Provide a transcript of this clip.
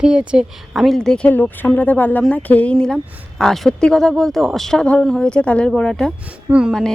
পাঠিয়েছে, আমি দেখে লোভ সামলাতে পারলাম না, খেয়েই নিলাম। আর সত্যি কথা বলতে অসাধারণ হয়েছে তালের বড়াটা। মানে।